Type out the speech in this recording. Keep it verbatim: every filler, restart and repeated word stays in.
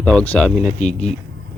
Tawag sa amin na tigi.